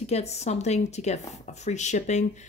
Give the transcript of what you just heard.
To get something to get free shipping.